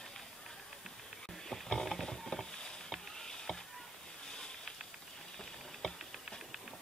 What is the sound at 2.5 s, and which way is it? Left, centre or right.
Stir, left.